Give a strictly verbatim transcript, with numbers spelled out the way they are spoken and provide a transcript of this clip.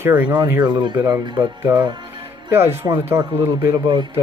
Carrying on here a little bit, on, but uh, yeah, I just want to talk a little bit about. Uh,